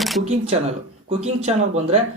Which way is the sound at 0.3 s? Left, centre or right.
Centre.